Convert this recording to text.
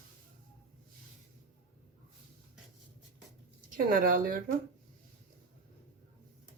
Kenara alıyorum.